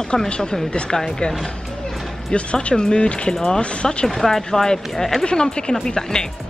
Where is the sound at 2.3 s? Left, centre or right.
Left.